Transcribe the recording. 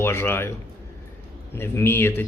Поважаю. Не вмієте.